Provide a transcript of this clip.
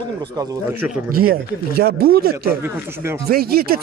Будемо розказувати. Ні, я будете. Ви хочете, щоб я Ви їдете.